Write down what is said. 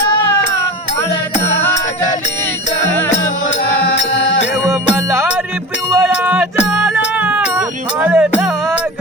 हळद लागली चंदनाला. देव मल्हारी पिवळा झाला, हळद.